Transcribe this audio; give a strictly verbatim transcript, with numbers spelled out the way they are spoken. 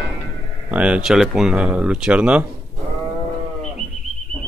Aici le pun lucernă.